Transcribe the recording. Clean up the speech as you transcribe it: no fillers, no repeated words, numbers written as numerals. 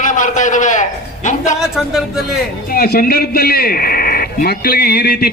ಮಾಡ್ತಾ ಇದ್ದಾವೆ. ಇಂತಹ ಸಂದರ್ಭದಲ್ಲಿ ಮಕ್ಕಳಿಗೆ ಈ ರೀತಿ.